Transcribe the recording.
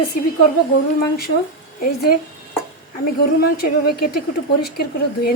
Recipe করব গরুর মাংস। এই যে আমি গরুর মাংস এভাবে কেটে কুটে পরিষ্কার করে ধুয়ে।